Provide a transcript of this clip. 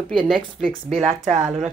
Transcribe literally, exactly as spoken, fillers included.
Pay Netflix bill at all. You